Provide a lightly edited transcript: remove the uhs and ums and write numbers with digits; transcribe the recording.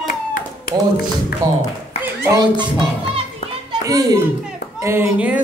8. 8. Y en